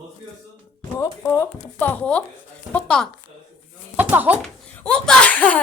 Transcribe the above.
Hop hop hoppa hop hoppa. Hoppa hop hoppa.